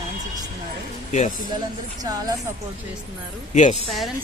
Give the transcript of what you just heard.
Chance ఇస్తున్నారు. పిల్లలందరూ చాలా సపోర్ట్ చేస్తున్నారు. పేరెంట్స్.